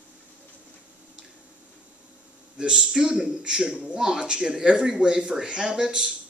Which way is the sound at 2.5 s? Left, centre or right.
Centre.